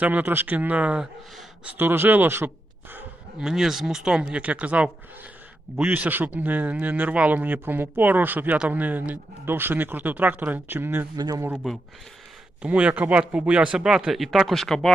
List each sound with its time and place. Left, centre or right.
0.0 s speech: right
1.8 s speech: right
3.3 s speech: centre
4.3 s speech: right
6.0 s speech: right
12.6 s speech: right
14.1 s speech: centre